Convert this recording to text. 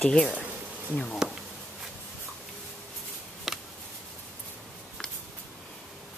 Dear. No.